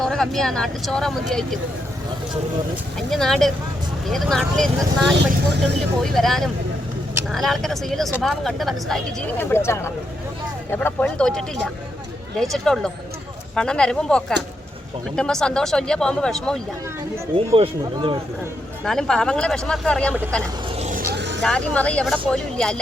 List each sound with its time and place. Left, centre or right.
0.0 s speech: centre
3.1 s speech: centre
17.3 s speech: right
18.9 s speech: centre
20.7 s a sound: right
21.1 s vehicle: right
21.4 s speech: centre